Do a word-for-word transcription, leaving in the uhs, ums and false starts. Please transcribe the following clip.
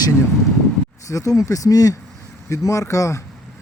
В Святому Письмі від Марка.